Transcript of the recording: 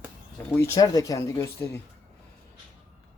Bu içer de kendi göstereyim.